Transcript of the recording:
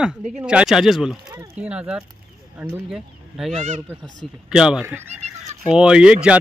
लेकिन चार्जेस बोलो। 3000 अंडुल के, 2500 रुपये खस्सी के। क्या बात है। और एक जात।